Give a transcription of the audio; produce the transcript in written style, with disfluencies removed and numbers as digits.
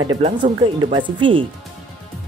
Hadap langsung ke Indo-Pasifik.